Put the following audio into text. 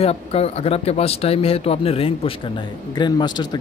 आपका, अगर आपके पास टाइम है तो आपने रैंक पुश करना है, ग्रैंड मास्टर तक।